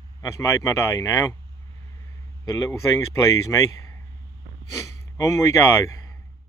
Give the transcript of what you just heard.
That's made my day now. The little things please me. On we go.